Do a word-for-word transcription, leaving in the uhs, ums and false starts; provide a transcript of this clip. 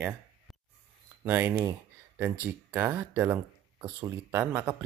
Ya. Nah ini, dan jika dalam kesulitan maka